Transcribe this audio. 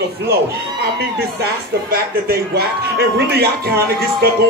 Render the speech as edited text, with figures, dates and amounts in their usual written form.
The flow. I mean, besides the fact that they whack, and really I kinda get stuck on.